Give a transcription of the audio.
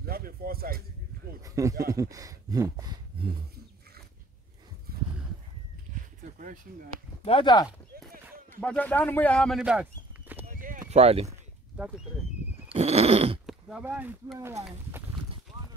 You have a foresight. Good. Yeah. It's a correction that. Data. But down we how many bags? Friday. 33. Zaba in 200.